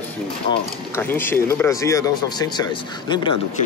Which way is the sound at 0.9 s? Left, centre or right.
Centre.